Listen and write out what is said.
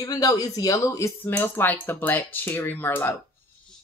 Even though it's yellow, it smells like the black cherry Merlot.